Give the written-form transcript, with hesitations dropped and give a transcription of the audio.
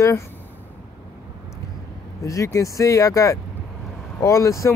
As you can see, I got all the